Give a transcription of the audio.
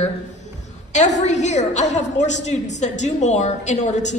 Every year, I have more students that do more in order to